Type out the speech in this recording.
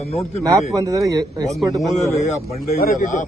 Map ಬಂದಿದ್ದಾರೆ, expert. ಮೂಲೆಯಲ್ಲಿ ಆ ಬಂಡೆ ಇದೆಯಲ್ಲ.